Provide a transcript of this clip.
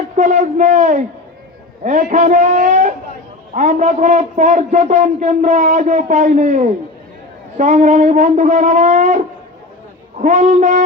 College নেই, এখানে আমরা কোনো পর্যটন কেন্দ্র আজও পাইনি। সংগ্রামী বন্ধুগণ আমার, খুলনা।